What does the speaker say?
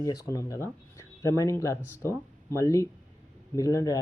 చేసుకున్నాం కదా, రిమైనింగ్ క్లాసెస్తో మళ్ళీ మిగిలిన.